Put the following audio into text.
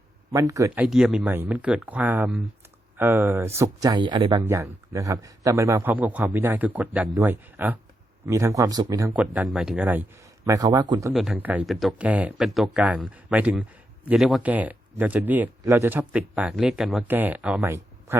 มันเกิดไอเดียใหม่ๆ มันเกิดความ สุขใจอะไรบางอย่างนะครับ แต่มันมาพร้อมกับความวินาศคือกดดันด้วยอ่ะมีทั้งความสุขมีทั้งกดดันหมายถึงอะไร หมายความว่าคุณต้องเดินทางไกลเป็นตัวแก้เป็นตัวกลาง หมายถึงอย่าเรียกว่าแก้ เราจะชอบติดปากเรียกกันว่าแก้เอาใหม่